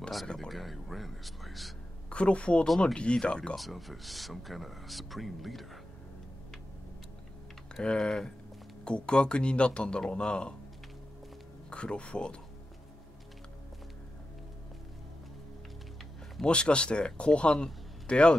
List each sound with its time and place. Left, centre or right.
0.3 s speech: centre
2.0 s speech: centre
3.5 s speech: centre
7.8 s speech: centre
11.7 s speech: centre
16.3 s speech: centre